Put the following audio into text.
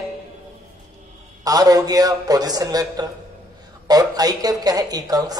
Are हो गया position vector और आई कैप क्या है, एकांक।